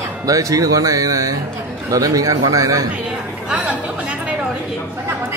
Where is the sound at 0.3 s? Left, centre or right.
Right.